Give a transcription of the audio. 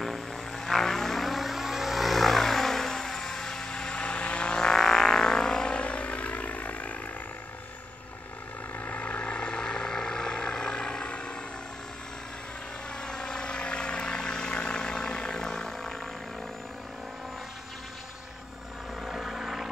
(no speech)